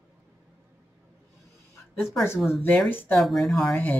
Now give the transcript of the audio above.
This person was very stubborn, hard-headed.